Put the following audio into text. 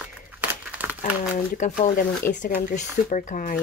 And you can follow them on Instagram. They're super kind.